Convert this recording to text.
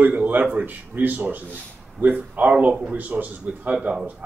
To leverage resources with our local resources with HUD dollars.